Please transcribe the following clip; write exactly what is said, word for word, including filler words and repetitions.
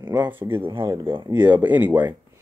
I forget how did it go. Yeah, but anyway.